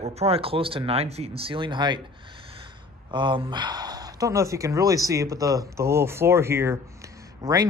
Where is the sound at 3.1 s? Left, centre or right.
Centre.